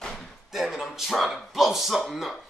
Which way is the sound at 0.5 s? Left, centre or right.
Centre.